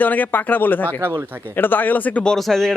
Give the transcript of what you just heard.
অনেকে পাকড়া বলে থাকে। পাকড়া বলে থাকে। এটা তো আগে হচ্ছে একটু বড় সাইজের।